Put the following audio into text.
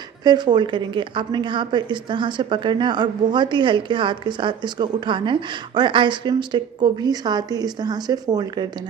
फिर फोल्ड करेंगे। आपने यहाँ पर इस तरह से पकड़ना है और बहुत ही हल्के हाथ के साथ इसको उठाना है और ice cream stick को भी साथ ही इस तरह से फोल्ड कर देना है।